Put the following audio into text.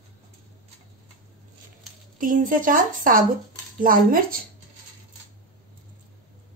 3 से 4 साबुत लाल मिर्च।